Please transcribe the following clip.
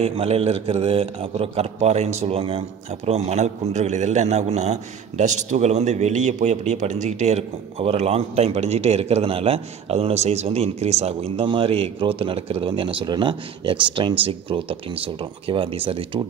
மலையில் இருக்கிறது, அப்புறம் கற்பாறைன்னு சொல்லுவாங்க, அப்புறம் மணல் குன்றுகள், இதெல்லாம் என்ன ஆகும்னா டஸ்ட் துகள் வந்து வெளியே போய் அப்படியே படிஞ்சிக்கிட்டே இருக்கும். ஒரு லாங் டைம் படிஞ்சிக்கிட்டே இருக்கிறதுனால அதனோட சைஸ் வந்து இன்க்ரீஸ் ஆகும். இந்த மாதிரி க்ரோத் நடக்கிறது வந்து என்ன சொல்கிறேன்னா எக்ஸ்ட்ரைன்சிக் க்ரோத் அப்படின்னு சொல்கிறோம். ஓகேவா? These are the two.